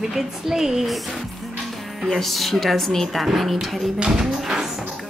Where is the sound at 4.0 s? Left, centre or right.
Centre.